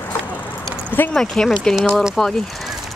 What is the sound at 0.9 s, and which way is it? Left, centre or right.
Speech, left.